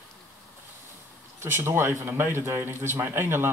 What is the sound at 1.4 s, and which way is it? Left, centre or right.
A man's voice, right.